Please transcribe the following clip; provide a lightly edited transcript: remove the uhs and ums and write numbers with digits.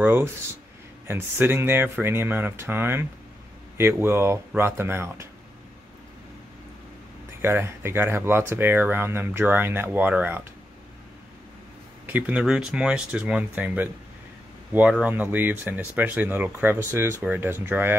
Growths and sitting there for any amount of time, it will rot them out. They gotta have lots of air around them, drying that water out. Keeping the roots moist is one thing, but water on the leaves, and especially in the little crevices where it doesn't dry